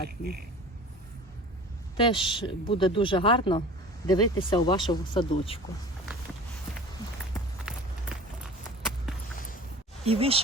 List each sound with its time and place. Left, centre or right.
2.0 s speech: centre
7.7 s walk: centre
10.0 s speech: centre